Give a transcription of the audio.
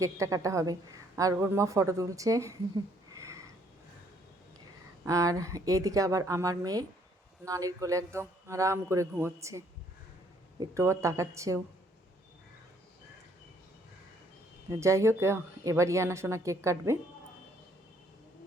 কেকটা কাটা হবে। আর ওর মা ফটো তুলছে। আর এদিকে আবার আমার মেয়ে নানির কোলে একদম আরাম করে ঘুমোচ্ছে, একটু আবার তাকাচ্ছেও। যাই হোক, এবার ইয়ানা সোনা কেক কাটবে।